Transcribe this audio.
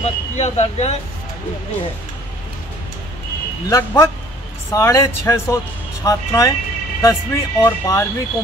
बच्चियां दर्ज हैं इतनी हैं। लगभग 650 छात्राएं 10वीं और 12वीं को।